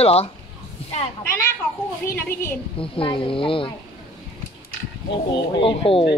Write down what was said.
เหรอ ได้ครับด้านหน้าขอคู่กับพี่นะพี่ทีม อื้อหือ โอ้โห โอ้โห